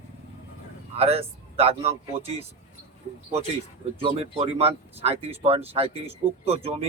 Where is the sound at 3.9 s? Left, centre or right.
Right.